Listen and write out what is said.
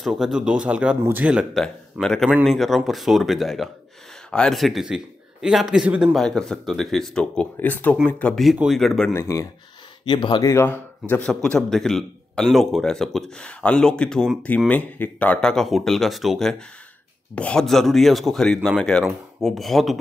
Stock है जो 2 साल के बाद मुझे लगता है, मैं रेकमेंड नहीं कर रहा हूँ, पर 100 रुपये जाएगा। IRCTC, ये आप किसी भी दिन बाय कर सकते हो। देखिए इस स्टॉक को, इस स्टॉक में कभी कोई गड़बड़ नहीं है, ये भागेगा जब सब कुछ, अब देखिए अनलॉक हो रहा है सब कुछ। अनलॉक की थीम में एक टाटा का होटल का स्टॉक है, बहुत ज़रूरी है उसको खरीदना, मैं कह रहा हूँ वो बहुत ऊपर।